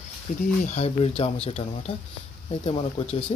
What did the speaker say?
ఇది హైబ్రిడ్ జామ చెట్టు అనమాట. అయితే మనకు వచ్చేసి.